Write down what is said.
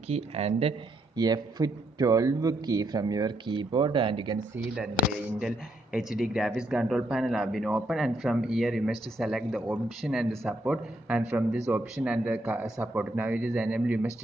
Key and F12 key from your keyboard, and you can see that the Intel HD graphics control panel have been open, and from here you must select the option and the support, and from this option and the support, now it is enabled. You must